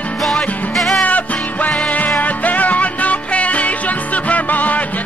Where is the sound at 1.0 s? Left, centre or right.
Left.